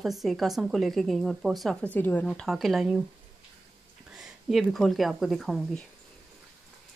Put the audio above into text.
से कासम को लेके गई हूँ और पोस्ट ऑफिस से जो है ना उठा के लाई हूँ। ये भी खोल के आपको दिखाऊंगी।